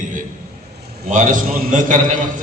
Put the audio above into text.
वारस नोंद न करण्यामागचं.